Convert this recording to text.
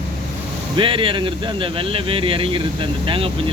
வேர் இறங்குறது, அந்த வெள்ளை வேர் இறங்கிறது அந்த தேங்காய் பஞ்சு.